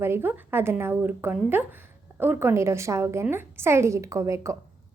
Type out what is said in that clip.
ಅದನ್ನು ಹುರ್ಕೊಂಡಿರೋ ಶಾವಿಗೆನ ಸೈಡಿಗೆ ಇಟ್ಕೋಬೇಕು.